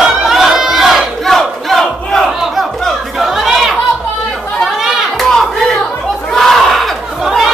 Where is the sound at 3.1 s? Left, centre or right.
Centre.